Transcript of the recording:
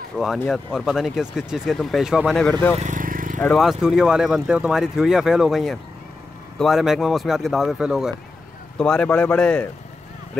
रूहानियत और पता नहीं किस किस चीज़ के तुम पेशवा बने फिरते हो, एडवांस थ्योरियों वाले बनते हो। तुम्हारी थ्योरियाँ फेल हो गई हैं, तुम्हारे महकमा मौसमियात के दावे फेल हो गए, तुम्हारे बड़े बड़े।